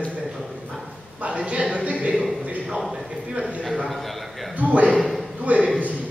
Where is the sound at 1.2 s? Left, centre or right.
Right.